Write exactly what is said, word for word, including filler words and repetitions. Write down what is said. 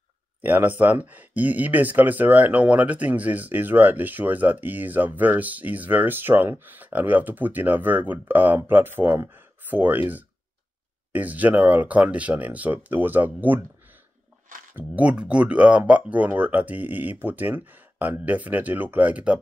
You understand? He, he basically said right now, one of the things is, is rightly sure is that he is a very, he's very strong, and we have to put in a very good um, platform for his, his general conditioning. So it was a good, good, good um, background work that he, he, he put in, and definitely looked like it.